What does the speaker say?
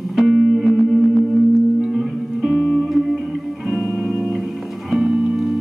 (no speech)